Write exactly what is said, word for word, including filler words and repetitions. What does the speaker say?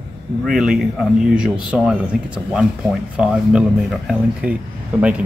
Really unusual size. I think it's a one point five millimeter Allen key for making.